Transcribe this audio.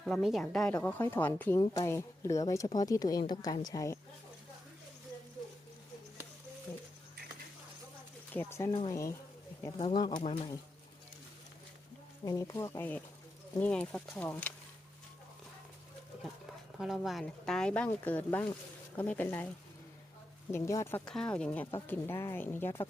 เราไม่อยากได้เราก็ค่อยถอนทิ้งไป เหลือไว้เฉพาะที่ตัวเองต้องการใช้ เก็บซะหน่อย เดี๋ยวก็งอกออกมาใหม่ อันนี้พวกไอ้นี่ไงฟักทอง พอเราหว่านตายบ้างเกิดบ้างก็ไม่เป็นไร อย่างยอดฟักข้าวอย่างเงี้ยก็กินได้ในยอดฟัก